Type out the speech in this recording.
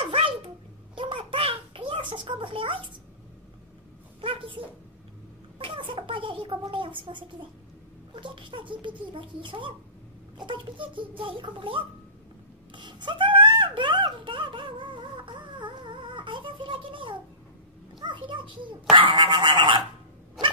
Válido eu matar crianças como os leões? Claro que sim. Por que você não pode agir como um leão se você quiser? O que é que está te impedindo aqui? Sou eu? Eu tô te impedindo de agir como leão? Você tá lá, aí vem o filhote de leão. Ó, filhotinho.